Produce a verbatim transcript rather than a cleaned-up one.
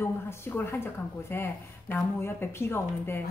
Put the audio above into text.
시골 한적한 곳에 나무 옆에 비가 오는데.